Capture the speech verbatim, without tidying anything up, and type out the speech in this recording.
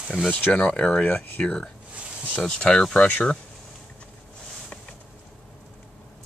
In this general area here. It says tire pressure.